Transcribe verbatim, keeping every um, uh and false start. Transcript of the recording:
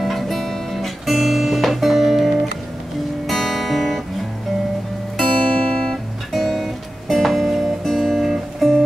(no speech)